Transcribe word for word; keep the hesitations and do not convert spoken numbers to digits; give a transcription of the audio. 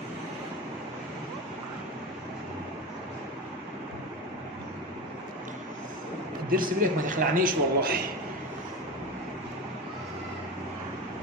الضرس بيقول لك ما تخلعنيش والله.